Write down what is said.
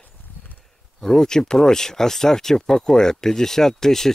Руки прочь, оставьте в покое. 50 тысяч.